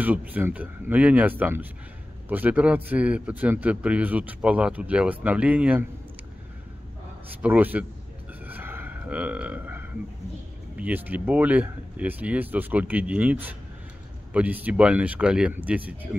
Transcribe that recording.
Везут пациента, но я не останусь. После операции пациента привезут в палату для восстановления, спросят, есть ли боли, если есть, то сколько единиц по десятибалльной шкале, 10.